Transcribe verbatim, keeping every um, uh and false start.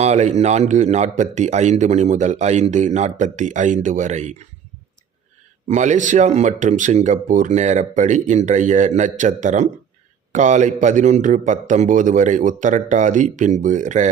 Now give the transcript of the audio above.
மாலை நான்கு நாற்பத்தி ஐந்து மணி முதல் ஐந்து நாற்பத்தி ஐந்து வரை. மலேசியா மற்றும் சிங்கப்பூர் நேரப்படி இன்றைய நட்சத்திரம் காலை பதினொன்று பத்தொம்போது வரை உத்தரட்டாதி, பின்பு ரே.